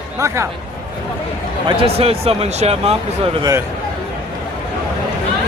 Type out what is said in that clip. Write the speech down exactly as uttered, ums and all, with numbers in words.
Maka. I just heard someone shout Marcus over there.